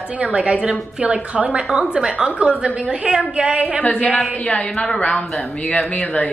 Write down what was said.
And like I didn't feel like calling my aunts and my uncles and being like, hey, I'm gay, hey, I'm gay. You're not around them. You get me? Like,